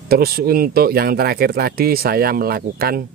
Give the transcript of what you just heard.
Terus untuk yang terakhir tadi saya melakukan